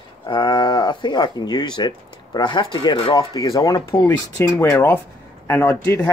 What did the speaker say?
I think I can use it, but I have to get it off because I want to pull this tinware off, and I did